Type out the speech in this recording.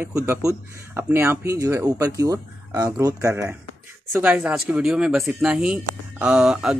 खुद ब खुद अपने आप ही जो है ऊपर की ओर ग्रोथ कर रहा है। सो गाइस, आज की वीडियो में बस इतना ही।